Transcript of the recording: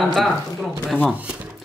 Tá, então pronto, vai. Então vamos.